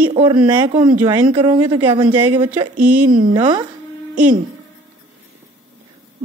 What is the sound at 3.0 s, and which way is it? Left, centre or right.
Speech, right.